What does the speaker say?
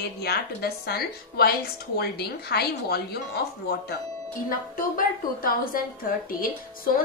Area to the sun whilst holding high volume of water. In October 2013,